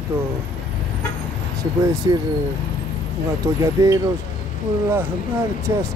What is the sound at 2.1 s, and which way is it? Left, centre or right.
Speech, centre.